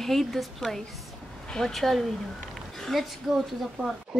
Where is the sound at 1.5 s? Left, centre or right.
Centre.